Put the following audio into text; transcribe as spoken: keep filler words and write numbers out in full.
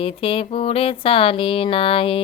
तेथे पुढे चाली नाही.